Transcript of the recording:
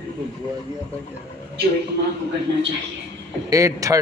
जो एक माँ को करना चाहिए। 8:30।